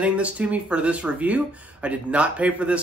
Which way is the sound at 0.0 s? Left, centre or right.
Centre.